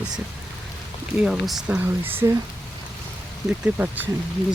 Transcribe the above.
কি অবস্থা হয়েছে দেখতে পাচ্ছেন।